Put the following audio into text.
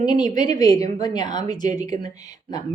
ഇങ്ങനെ ഇവർ വരുമ്പോൾ ഞാൻ വിചാരിക്കുന്നു.